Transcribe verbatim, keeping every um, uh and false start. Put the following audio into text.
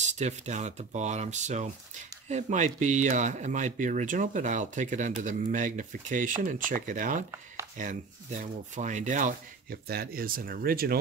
Stiff down at the bottom, so it might be uh, it might be original, but I'll take it under the magnification and check it out, and then we'll find out if that is an original.